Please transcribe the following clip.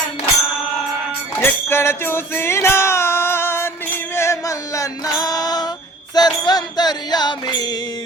ఎక్కడ చూసినా నీవే మల్లన్నా, సర్వంతర్యామి.